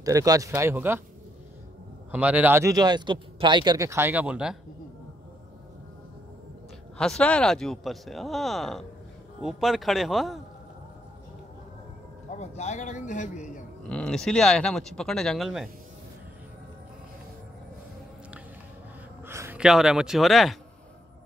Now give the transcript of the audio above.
तेरे को आज फ्राई होगा। हमारे राजू जो है इसको फ्राई करके खाएगा बोल रहा है। हंस रहा है राजू ऊपर से। हाँ ऊपर खड़े हो, इसीलिए आए ना मच्छी पकड़ने जंगल में। क्या हो रहा है, मच्छी हो रहा है?